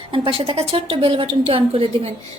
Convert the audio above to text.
আর পাশে থাকা ছোট্ট বেল বাটনটি অন করে দিবেন।